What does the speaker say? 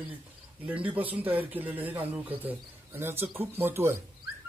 लेंडीपासून तयार केलेलं हे गांडूळ खत आहे आणि याचं खूप महत्व आहे.